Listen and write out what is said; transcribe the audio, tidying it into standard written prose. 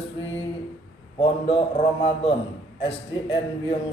Pondok Ramadan SDN Wiyung.